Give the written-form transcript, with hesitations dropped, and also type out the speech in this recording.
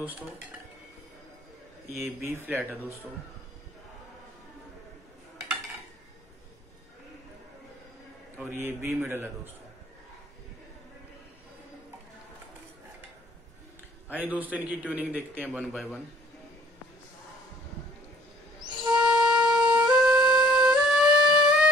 दोस्तों, ये B flat है दोस्तों। और ये बी मिडल है दोस्तों। आइए दोस्तों इनकी ट्यूनिंग देखते हैं one by one.